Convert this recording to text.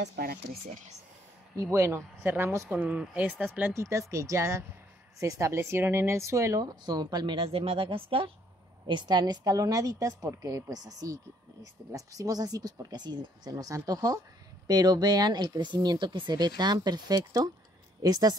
Para crecerlas. Y bueno, cerramos con estas plantitas que ya se establecieron en el suelo, son palmeras de Madagascar. Están escalonaditas porque pues así, las pusimos así pues porque así se nos antojó, pero vean el crecimiento que se ve tan perfecto. Estas